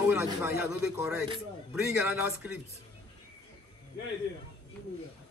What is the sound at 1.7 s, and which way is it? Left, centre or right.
Speech, centre.